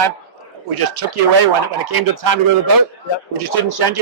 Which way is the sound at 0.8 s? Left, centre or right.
Right.